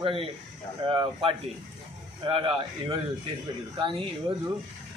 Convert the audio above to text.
Party లాగా ఈరోజు చేసి పెట్టారు. కానీ ఈరోజు